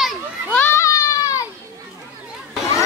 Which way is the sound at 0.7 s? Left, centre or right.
Left.